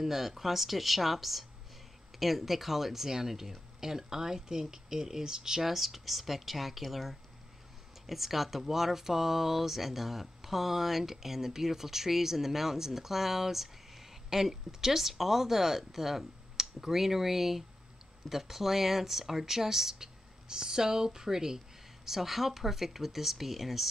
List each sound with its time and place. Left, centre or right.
0.0 s speech: centre
5.7 s speech: centre
22.0 s speech: centre